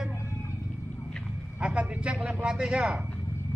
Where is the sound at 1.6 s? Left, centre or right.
Centre.